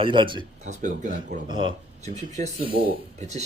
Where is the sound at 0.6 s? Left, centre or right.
Right.